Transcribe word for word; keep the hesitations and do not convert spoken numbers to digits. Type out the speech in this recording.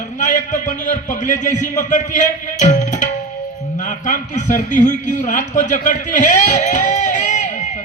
नायक तो बनी और पगले जैसी मकड़ती है। नाकाम की सर्दी हुई क्यों रात को जकड़ती है।